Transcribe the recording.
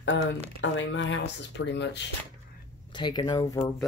I mean, my house is pretty much taken over, but.